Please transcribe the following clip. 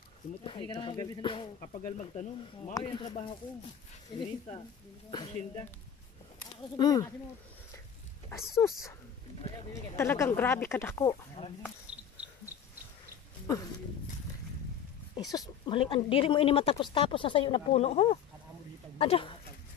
Hindi ka naman bibili sa luho. Kapagal magtanom. Mao yung trabaho ko. Binita. Hacienda. Asus. Talagang grabe kadako. Jesus, maling diri mo ini matapos-tapos na sayo na puno ho. Ada.